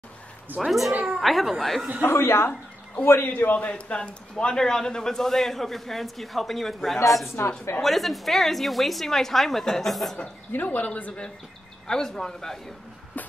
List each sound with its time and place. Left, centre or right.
0.6 s a man's voice: centre
2.0 s a woman's voice: left
3.3 s a man's voice: left; by 7.3 s centre
7.3 s a woman's voice: left
7.8 s a man's voice: centre
10.5 s a man's voice: left
11.9 s speech: centre